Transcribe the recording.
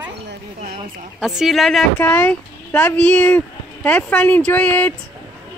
I'll see you later, okay? Love you. Have fun, enjoy it.